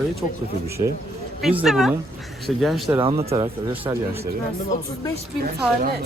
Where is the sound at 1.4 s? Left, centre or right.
Centre.